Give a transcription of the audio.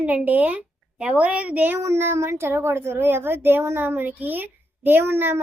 ఏంటంటే ఎవరైతే దేవుని నామాన్ని చెడగొడతారో, ఎవరు దేవుని నామానికి దేవుని నామాన్ని.